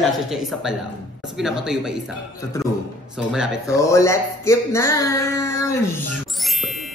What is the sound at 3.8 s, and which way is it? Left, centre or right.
Speech, centre.